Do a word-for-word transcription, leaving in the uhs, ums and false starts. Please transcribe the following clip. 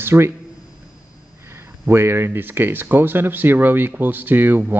three, where in this case cosine of zero equals to one.